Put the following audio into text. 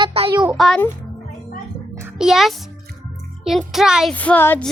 Tayuan. Yes. Yung tripod.